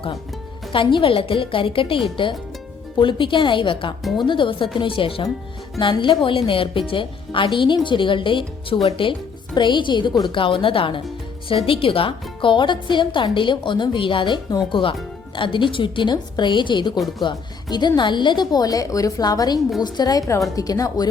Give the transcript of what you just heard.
കഞ്ഞിവെള്ളത്തിൽ കരിക്കട്ടയിട്ട് പുളിപ്പിക്കാനായി വെക്കാം. 3 ദിവസത്തിനു ശേഷം നല്ലപോലെ നേർപ്പിച്ച് അഡീനിയം ചെടികളുടെ ചുവട്ടിൽ സ്പ്രേ ചെയ്ത് കൊടുക്കാവുന്നതാണ്. ശ്രദ്ധിക്കുക, കോഡക്സിലും തണ്ടിലും ഒന്നും വീഴാതെ നോക്കുക. അതിന് ചുറ്റിനും സ്പ്രേ ചെയ്ത് കൊടുക്കുക. ഇത് നല്ലതുപോലെ ഒരു ഫ്ലവറിംഗ് ബൂസ്റ്ററായി പ്രവർത്തിക്കുന്ന ഒരു